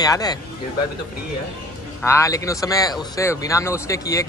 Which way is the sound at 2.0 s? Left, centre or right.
Centre.